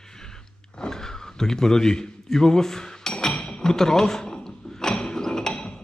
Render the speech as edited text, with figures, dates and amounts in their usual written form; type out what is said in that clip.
Da gibt man da die Überwurfmutter drauf.